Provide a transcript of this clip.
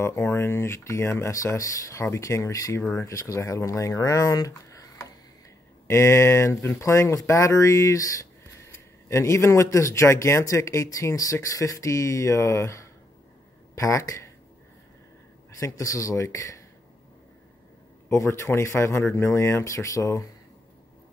Orange DMSS Hobby King receiver, just because I had one laying around. And been playing with batteries, and even with this gigantic 18650 pack, I think this is like over 2,500 milliamps or so.